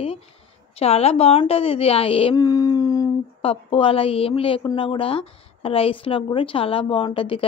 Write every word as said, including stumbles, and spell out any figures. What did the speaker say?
చాలా బాగుంటుంది ఇది. ఏం పప్పు అలా ఏం లేకున్నా కూడా రైస్లో కూడా చాలా బాగుంటుంది.